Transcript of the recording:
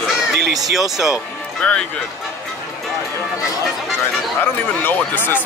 Delicioso. Very good. I don't even know what this is.